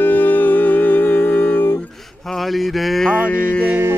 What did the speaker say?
Holiday. Holiday.